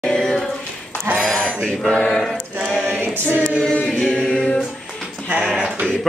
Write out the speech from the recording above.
Happy birthday to you. Happy